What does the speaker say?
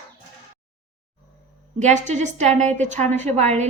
गॅसचे जे स्टँड आहे ते छान असे वाळलेले.